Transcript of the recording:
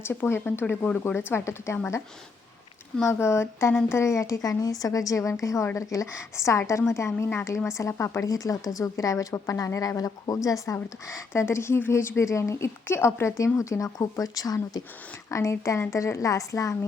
पोहे पण थोडे गोड गोडच वाटत होते आम्हाला. मग त्यानंतर या ठिकाणी सगळं जेवण काही ऑर्डर केलं. स्टार्टरमध्ये आम्ही नागली मसाला पापड घेतला होता, जो की रायबाच्या पप्पांना आणि रायबाला खूप जास्त आवडतो. त्यानंतर ही व्हेज बिर्याणी इतकी अप्रतिम होती ना, खूपच छान होती. आणि त्यानंतर लास्टला आम्ही.